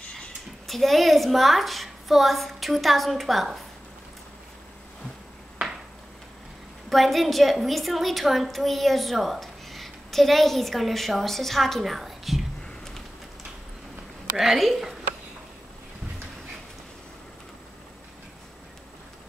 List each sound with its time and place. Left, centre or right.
0.7 s a woman's voice: centre
6.9 s a woman's voice: centre
12.6 s a sound: centre
14.3 s a woman's voice: centre